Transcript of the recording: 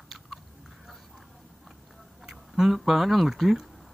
Banget yang gede.